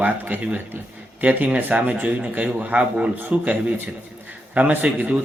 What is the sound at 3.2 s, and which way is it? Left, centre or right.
Speech, right.